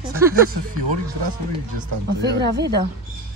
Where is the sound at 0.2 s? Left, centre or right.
Centre.